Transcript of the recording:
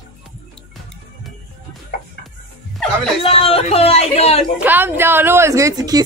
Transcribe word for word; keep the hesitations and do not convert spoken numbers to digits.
Oh my God. Calm down, no one's going to kiss.